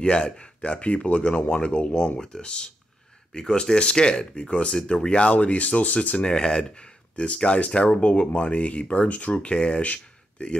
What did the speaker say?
Yet that people are going to want to go along with this because they're scared, because the reality still sits in their head. This guy's terrible with money. He burns through cash. You